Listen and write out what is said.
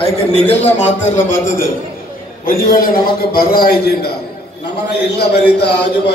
ಐಕೆ ನಿಗೆಲ್ಲ ಮಾತೆಲ್ಲ ಬರ್ತದೆ. ಒಂಜಿ ವೇಳೆ ನಮಕ್ ಬರ್ರ ಆಯ್ಜಿಂಡ ನಮನ ಇಲ್ಲ ಬರಿತ ಆಜು.